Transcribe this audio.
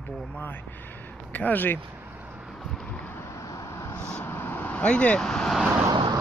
Maj. Kaže, ajde.